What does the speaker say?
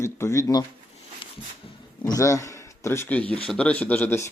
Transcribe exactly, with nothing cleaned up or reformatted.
Відповідно, вже трішки гірше. До речі, навіть десь.